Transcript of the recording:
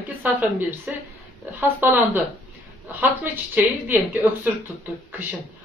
Ki safran birisi hastalandı. Hatmi çiçeği diyelim ki öksürük tuttu kışın.